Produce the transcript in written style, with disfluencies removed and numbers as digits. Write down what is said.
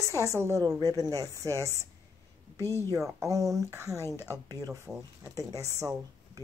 This has a little ribbon that says, "Be your own kind of beautiful." I think that's so